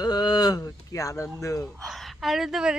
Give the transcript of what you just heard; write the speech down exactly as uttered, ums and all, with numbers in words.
কি আনন্দ। আনন্দ।